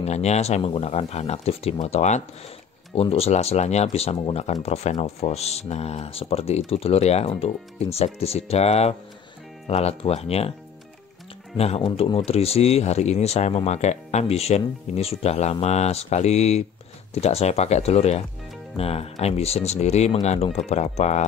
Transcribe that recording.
Ringannya saya menggunakan bahan aktif Dimotoat. Untuk sela-selanya bisa menggunakan Profenofos. Nah, seperti itu dulur ya untuk insektisida lalat buahnya. Nah, untuk nutrisi hari ini saya memakai Ambition. Ini sudah lama sekali tidak saya pakai dulur ya. Nah, Ambition sendiri mengandung beberapa